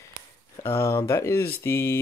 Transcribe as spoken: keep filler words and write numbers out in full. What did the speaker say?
Um, that is the